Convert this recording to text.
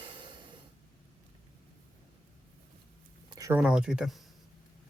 Що вона отвіте?